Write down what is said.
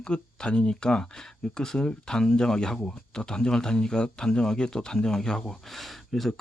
끝 다니니까 그 끝을 단정하게 하고, 또 단정을 다니니까 단정하게 또 단정하게 하고, 그래서.